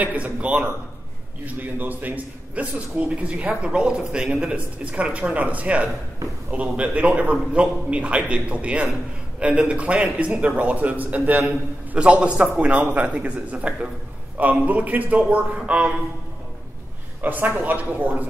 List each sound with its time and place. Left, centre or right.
0.0 s a man's voice: right
17.2 s a man's voice: right